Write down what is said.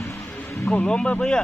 Kolomba, bhaiya.